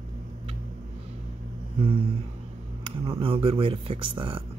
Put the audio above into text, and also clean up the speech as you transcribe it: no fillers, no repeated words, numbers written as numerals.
I don't know a good way to fix that.